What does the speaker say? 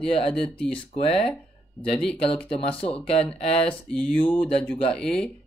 Dia ada T square. Jadi kalau kita masukkan S, U dan juga A,